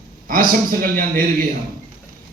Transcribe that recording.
ആശംസകൾ ഞാൻ നേരുകയാണ്.